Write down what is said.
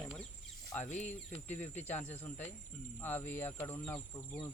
మరి? అవి 50-50 ఛాన్సెస్ ఉంటాయి. అవి అక్కడ ఉన్న భూమి.